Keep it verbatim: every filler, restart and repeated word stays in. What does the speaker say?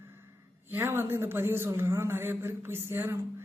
ஏன் வந்து இந்த பதிவை சொல்கிறேன்னா, நிறைய பேருக்கு போய் சேரணும்.